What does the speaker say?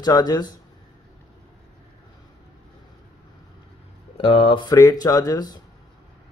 Charges, freight charges.